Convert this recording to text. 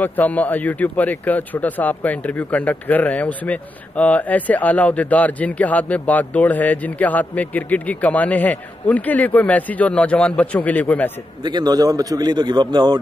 वक्त हम YouTube पर एक छोटा सा आपका इंटरव्यू कंडक्ट कर रहे हैं, उसमें ऐसे आला ओहदेदार जिनके हाथ में बागडोर है, जिनके हाथ में क्रिकेट की कमाने हैं, उनके लिए कोई मैसेज और नौजवान बच्चों के लिए कोई मैसेज? देखिए, नौजवान बच्चों के लिए तो गिव अप ना हो।